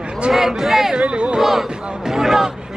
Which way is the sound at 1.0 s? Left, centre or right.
Right.